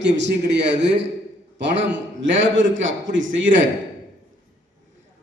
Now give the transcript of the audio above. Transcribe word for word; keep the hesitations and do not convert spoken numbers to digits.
விஷயம் கிடையாது. பணம் லேபருக்கு அப்படி செய்கிறார்.